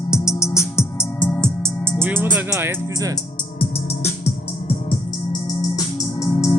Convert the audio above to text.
Uyumu da gayet güzel.